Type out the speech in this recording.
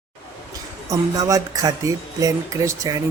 અમદાવાદ ખાતે plane crash થયાની.